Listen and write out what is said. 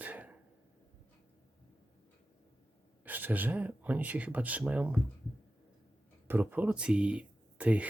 Szczerze, oni się chyba trzymają proporcji tych.